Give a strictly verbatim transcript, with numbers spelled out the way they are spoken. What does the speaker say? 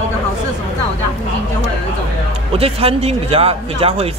一个好吃的什么，在我家附近就会有一种。我在餐厅比较比较会。